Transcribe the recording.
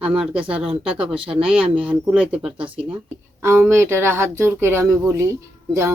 আমার কাছে আর এখন টাকা পয়সা নাই, আমি এখন কুলাইতে পারতাছি না। আমার মেয়েটারা হাত জোর করে আমি বলি যে।